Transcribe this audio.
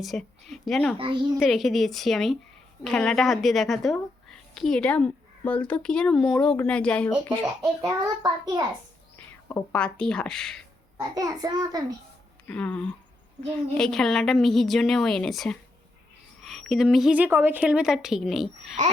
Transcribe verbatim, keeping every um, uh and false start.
জানো, রেখে দিয়েছি আমি। খেলনাটা হাত দিয়ে দেখাতো কি এটা বলতো, কি যেন মোরগ না যাই হোক। এটা এটা হলো পাতি হাঁস। ও পাতি হাঁস। পাতি হাঁসের মতো নেই। হুম। এই খেলনাটা মিহির জন্যে ও এনেছে, কিন্তু মিহি যে কবে খেলবে তার ঠিক নেই।